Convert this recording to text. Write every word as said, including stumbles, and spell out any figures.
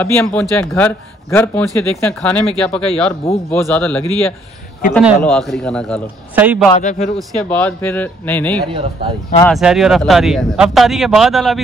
अभी हम पहुंचे हैं घर, घर पहुंच के देखते हैं खाने में क्या पका है। यार भूख बहुत ज़्यादा लग रही है। कितने खा लो आखिरी खाना खा लो। सही बात है। फिर उसके बाद फिर नहीं नहीं और अफ्तारी। हाँ सहरी और अफ्तारी, अफ्तारी के बाद वाला भी।